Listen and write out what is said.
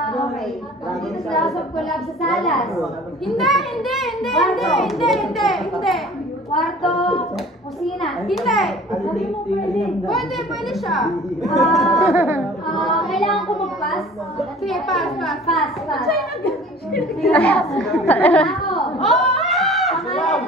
Okay. Dito sa House of Collab sa salas. Hindi, hindi, hindi, hindi, hindi, hindi, hindi. Kwarto, kusina. Hindi. Sabi mo pwede. Pwede, pwede siya. Kailangan ko mag-pass? Sige, pass, pass. Pass, pass. Ako. Oh! Pangalan.